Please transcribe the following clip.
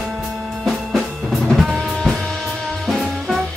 (no speech)